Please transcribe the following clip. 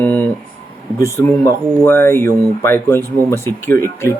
Gusto mong makuha yung Pi coins mo, masecure, i-click.